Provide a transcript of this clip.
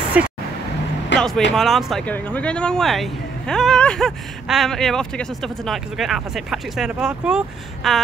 That was weird, my alarm started going off. We're going the wrong way. Yeah, we're off to get some stuff for tonight because we're going out for St. Patrick's Day on a bar crawl.